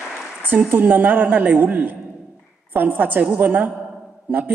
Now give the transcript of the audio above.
Tsy nitonona anarana ilay olona, fa ny fahatsiarovana.